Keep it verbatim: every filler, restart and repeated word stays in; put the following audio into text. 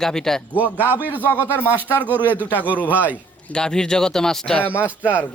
গাভীটা? গাভীর জগতের মাস্টার গরু এই দুটা গরু ভাই। গাভীর জগতে মাস্টার। হ্যাঁ, মাস্টার।